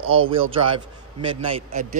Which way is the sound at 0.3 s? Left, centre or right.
Centre.